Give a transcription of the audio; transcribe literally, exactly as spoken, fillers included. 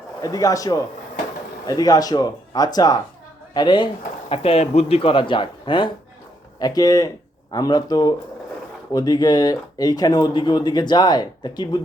এদিকে আসো, এদিকে আসো। আচ্ছা, আরে একটা বুদ্ধি করা যাক। হ্যাঁ, একে আমরা তো ওদিকে এইখানে ওদিকে ওদিকে যায়, তা কি বুদ্ধি?